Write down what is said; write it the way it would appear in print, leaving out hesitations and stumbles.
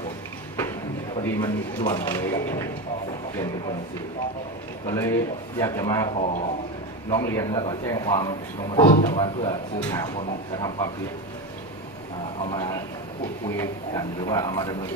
ผม พอดีมันด่วนก็เลย เขียนเป็นตัวหนังสือ ก็เลยอยากจะมาขอ ร้องเรียนแล้วก็แจ้งความลงบันทึกประจำวันเพื่อสืบหาคนกระทำความผิด เอามาพูดคุยกันหรือว่าเอามาดำเนิน